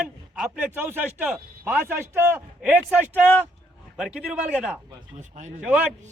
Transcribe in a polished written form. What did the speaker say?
आपले 64, 62, 61. बरं, किती रुपयाला घेता शेवट?